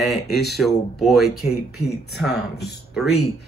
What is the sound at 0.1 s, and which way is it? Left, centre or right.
Speech, centre.